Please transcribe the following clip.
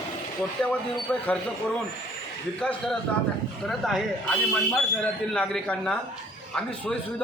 कोट्यवधी रुपये खर्च करून विकास करत आहे आणि मनमाड शहरातील नागरिकांना आम्ही सोयीसुविधा.